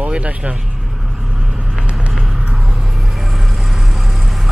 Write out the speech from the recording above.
Tashlang.